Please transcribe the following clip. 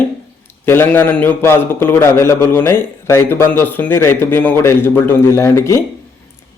Telangana new పాస్బుక్లు కూడా అవైలబుల్గా ఉన్నాయి. రైతు బంధు వస్తుంది, రైతు బీమా కూడా ఎలిజిబిలిటీ ఉంది ఈ ల్యాండ్కి.